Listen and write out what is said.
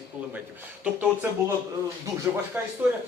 Кулеметів. Тобто, це була дуже важка історія.